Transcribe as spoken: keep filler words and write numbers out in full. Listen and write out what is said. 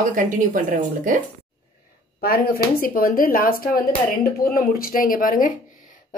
Continue பண்ணுறேன் உங்களுக்கு. பாருங்க ஃப்ரெண்ட்ஸ், இப்போ வந்து லாஸ்ட்டாக வந்து நான் ரெண்டு பூர்ணம் முடிச்சிட்டேன். இங்கே பாருங்க.